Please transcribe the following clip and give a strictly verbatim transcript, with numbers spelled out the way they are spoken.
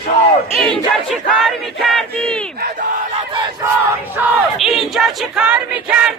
اینجا چی کار می‌کردیم؟ عدالت اجرا می‌شد. اینجا چی کار می‌کردیم؟